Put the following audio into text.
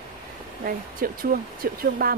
Đây, Triệu Chuông 3.